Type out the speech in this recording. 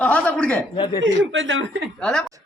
હા તો કુડકે. લે દેખી. અરે.